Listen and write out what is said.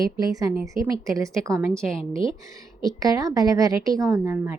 ఏ place అనేసి మీకు తెలిస్తే కామెంట్ చేయండి. ఇక్కడ భలే వెరైటీగా ఉందన్నమాట.